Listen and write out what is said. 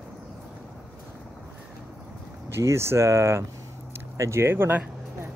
Diz, é Diego, né? É.